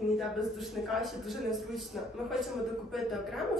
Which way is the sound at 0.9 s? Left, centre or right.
Centre.